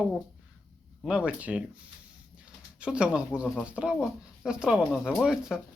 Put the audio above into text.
На вечерю. Що це у нас буде за страва? Ця страва називається